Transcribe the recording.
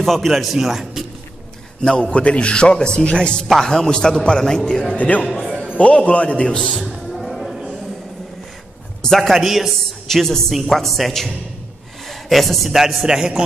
Vai o pilarzinho lá. Não, quando ele joga assim, já esparrama o estado do Paraná inteiro, entendeu? Oh, glória a Deus. Zacarias diz assim, 4:7. Essa cidade será